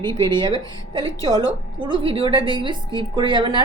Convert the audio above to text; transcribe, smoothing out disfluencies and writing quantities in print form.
পেরে যাবে। তাহলে চলো পুরো ভিডিওটা দেখবে, স্কিপ করে যাবে না।